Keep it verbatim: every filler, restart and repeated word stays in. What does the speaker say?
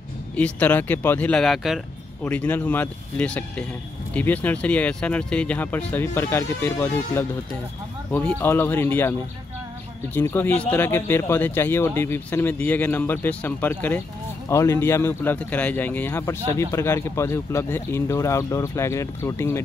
इस तरह के पौधे लगाकर ओरिजिनल हुमाद ले सकते हैं। T B S nursery ऐसा नर्सरी जहां पर सभी प्रकार के पेड़ पौधे उपलब्ध होते हैं, वो भी ऑल ओवर इंडिया में। तो जिनको भी इस तरह के पेड़ पौधे चाहिए वो डिस्क्रिप्शन में दिए गए नंबर पर संपर्क करें, ऑल इंडिया में उपलब्ध कराए जाएंगे। यहाँ पर सभी प्रकार के पौधे उपलब्ध है, indoor, outdoor, flagrant, fruiting में।